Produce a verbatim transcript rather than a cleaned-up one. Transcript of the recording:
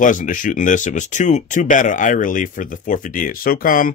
Pleasant to shoot in this. It was too, too bad an eye relief for the four fifty-eight SOCOM.